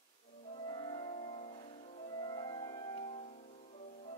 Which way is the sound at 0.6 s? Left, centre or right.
Centre.